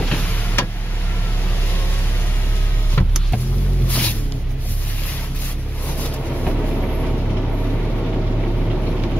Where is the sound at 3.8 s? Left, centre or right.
Left.